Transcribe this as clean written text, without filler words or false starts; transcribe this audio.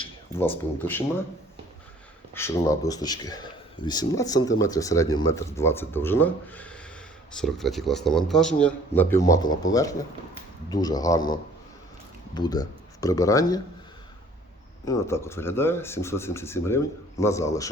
2,5 товщина, ширина досточки 18 см, в середньому 1,20 м довжина, 43 клас навантаження, напівматова поверхня, дуже гарно буде в прибиранні. І отак от виглядає, 777 гривень на залишок.